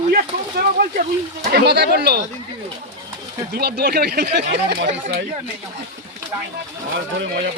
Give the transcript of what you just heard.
এই মাথায় পড়লো দুবার দুবার করে। মাছের সাইজ, মাছ ধরে মজা।